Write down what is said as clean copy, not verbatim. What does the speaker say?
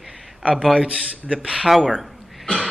about the power.